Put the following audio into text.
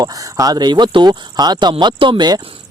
ಆದರೆ ಇವತ್ತು ಆತ ಮತ್ತೊಮ್ಮೆ.